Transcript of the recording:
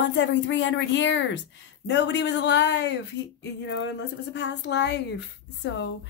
Once every 300 years. Nobody was alive, you know, unless it was a past life. So.